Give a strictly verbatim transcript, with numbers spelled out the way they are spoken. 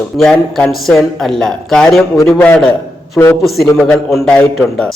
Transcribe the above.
ഞാൻ കൺസേൺ അല്ല. കാര്യം ഒരുപാട് ഫ്ലോപ്പ് സിനിമകൾ ഉണ്ടായിട്ടുണ്ട്.